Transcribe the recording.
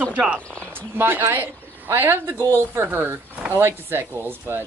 Job. I have the goal for her. I like to set goals, but.